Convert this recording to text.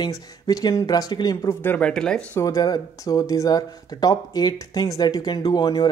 Things which can drastically improve their battery life. So these are the top 8 things that you can do on your